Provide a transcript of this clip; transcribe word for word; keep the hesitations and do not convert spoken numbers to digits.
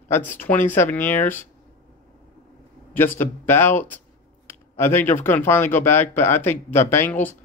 That's twenty-seven years. Just about. I think they're gonna finally go back, but I think the Bengals